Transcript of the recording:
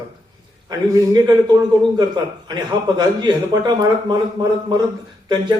आणि विंगेकडे तोंड करून करतात आणि हा प्रधानजी हेलपाटा मारत मारत मारत मारत त्यांच्या.